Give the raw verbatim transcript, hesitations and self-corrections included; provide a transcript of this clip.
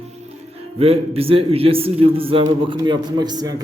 Ve bize ücretsiz yıldızname bakımı yaptırmak isteyen